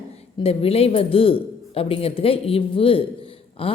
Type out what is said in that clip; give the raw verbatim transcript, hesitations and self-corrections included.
இந்த விளைவது அப்படிங்கிறதுக்கு இவ்வு.